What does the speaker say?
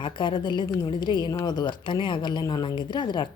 ಆಕಾರದಲ್ಲಿ ಅದು ನೋಡಿದರೆ ಏನೋ ಅದು ಅರ್ಥನೇ ಆಗಲ್ಲ ಅನ್ನಂಗಿದ್ರೆ ಅದ್ರ ಅರ್ಥ.